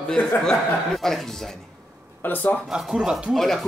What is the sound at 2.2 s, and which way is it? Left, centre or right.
Speech, left.